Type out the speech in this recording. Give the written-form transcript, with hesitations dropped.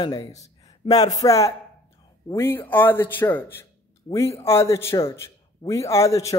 Sundays. Matter of fact, we are the church. We are the church. We are the church.